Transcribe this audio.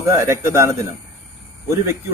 രക്തദാന ദിനം. ഒരു വ്യക്തി.